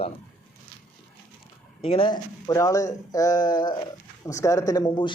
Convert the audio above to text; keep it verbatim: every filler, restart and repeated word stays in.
ഇങ്ങനെ ഒരാൾ നിസ്കാരത്തിന്റെ മുമ്പ്.